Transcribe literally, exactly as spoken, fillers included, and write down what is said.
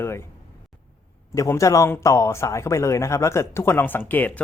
เลย เดี๋ยวผมจะลองต่อสายเข้าไปเลยนะครับ แล้วเกิดทุกคนลองสังเกต